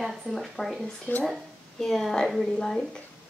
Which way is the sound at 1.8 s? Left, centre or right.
Centre.